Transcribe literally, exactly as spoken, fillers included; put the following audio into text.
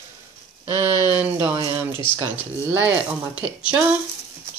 And I am just going to lay it on my picture.